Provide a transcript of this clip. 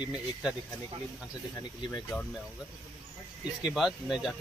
में एकता दिखाने के लिए, thansa दिखाने के लिए मैं ग्राउंड में आऊँगा। इसके बाद मैं जाकर